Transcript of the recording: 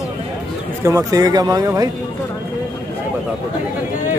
इसके मक्सी के क्या मांगे भाई? बता तो।